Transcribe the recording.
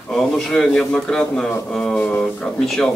Он уже неоднократно отмечал.